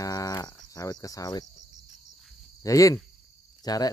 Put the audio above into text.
Sawit ke sawit. Ya Yin, jarak.